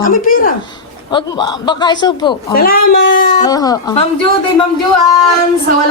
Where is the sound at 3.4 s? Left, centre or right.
Centre.